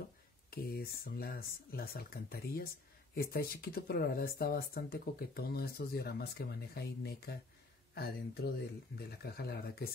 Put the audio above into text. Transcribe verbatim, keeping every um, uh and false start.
Que son las, las alcantarillas. Está chiquito, pero la verdad está bastante coquetón, ¿no? Estos dioramas que maneja NECA adentro de, de la caja, la verdad que